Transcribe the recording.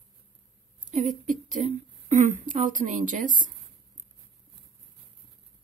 Evet, bitti. Altına ineceğiz.